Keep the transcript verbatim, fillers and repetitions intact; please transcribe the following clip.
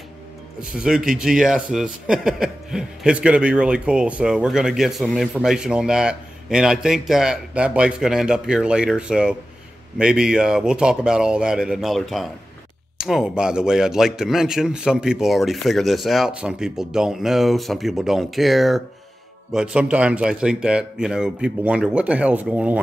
Suzuki G S's. It's gonna be really cool. So we're gonna get some information on that. And I think that that bike's gonna end up here later. So maybe, uh, we'll talk about all that at another time. Oh, by the way, I'd like to mention, some people already figured this out. Some people don't know. Some people don't care. But sometimes I think that, you know, people wonder what the hell's going on.